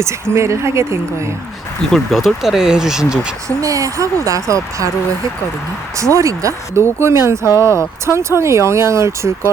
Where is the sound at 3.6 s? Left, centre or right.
Right.